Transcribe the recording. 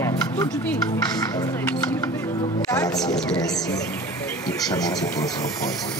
Tu drzwi. Eskalacji agresji i przemocy polsko-polskiej.